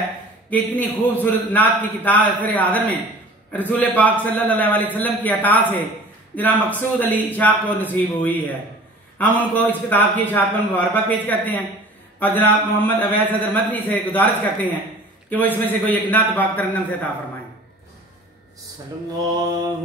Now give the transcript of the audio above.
कि इतनी खूबसूरत नात की किताब असर हाज़िर में रसूल पाक सल्लल्लाहु अलैहि वसल्लम की अता से जनाब मकसूद अली शाह को नसीब हुई है। हम उनको इस किताब की इशाअत पर मुबारकबाद पेश करते हैं और जनाब मोहम्मद अवैस सदर मदनी से गुजारिश करते हैं कि वो इसमें से कोई एक नात पाक तरन्नुम से अता फरमाएँ। सल्लल्लाहु।